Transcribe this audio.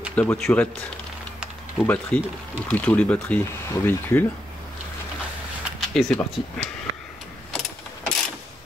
La voiturette aux batteries, ou plutôt les batteries au véhicule. Et c'est parti.